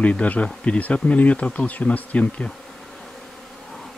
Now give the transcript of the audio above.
Даже 50 мм толщина стенки.